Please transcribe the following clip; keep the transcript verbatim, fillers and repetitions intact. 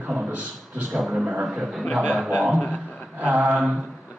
Columbus discovered America, but not by long. Um,